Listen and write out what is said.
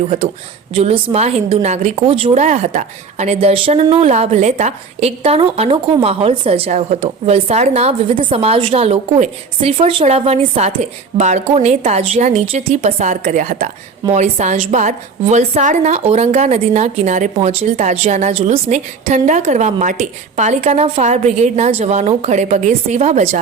હતું. જુલુસમાં હિન્દુ નાગરિકો જોડાયા હતા અને દર્શનનો લાભ લેતા એકતાનો અનોખો માહોલ સર્જાયો હતો. વલસાડના વિવિધ સમાજના લોકોએ શ્રીફળ ચડાવવાની સાથે બાળકોને તાજિયા નીચેથી પસાર કર્યા હતા. મોડી સાંજ બાદ વલસાડના ઔરંગા નદીના કિનારે પહોંચેલ તાજિયાના જુલુસને ઠંડા કરવા માટે પાલિકાના ફાયર બ્રિગેડના જવાનો ખડેપગે સેવા બજાવી.